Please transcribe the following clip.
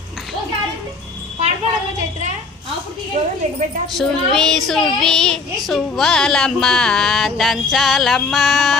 Suvvi Suvvi సువ్వాలమ్మ దంచాలమ్మ.